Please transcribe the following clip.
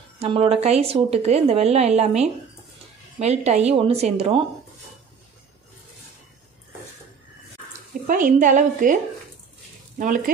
நம்மளோட கை சூட்டுக்கு இந்த வெல்லம் எல்லாமே மெல்ட் ஆகி ஒன்று சேர்ந்துடும். இப்போ இந்த அளவுக்கு நம்மளுக்கு.